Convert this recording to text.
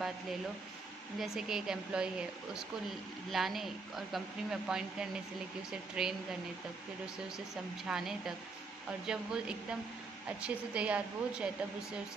बात ले लो, जैसे कि एक एम्प्लॉई है, उसको लाने और कंपनी में अपॉइंट करने से लेके उसे ट्रेन करने तक, फिर उसे उसे समझाने तक, और जब वो एकदम अच्छे से तैयार हो जाए तब उसे उस।